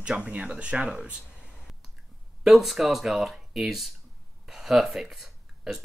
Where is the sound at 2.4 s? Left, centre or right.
Centre.